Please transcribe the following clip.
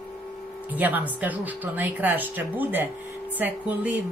Я вам скажу, що найкраще буде, це коли.